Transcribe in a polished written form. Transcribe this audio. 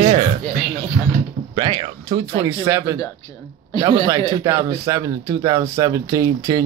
Yeah. Bam. 227. That was like 2007 to 2017, 10